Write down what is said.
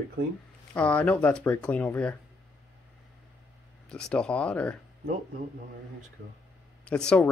Clean? No, that's brake clean over here. Is it still hot or? No, everything's cool. It's so